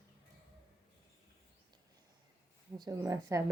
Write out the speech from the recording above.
જો માસા.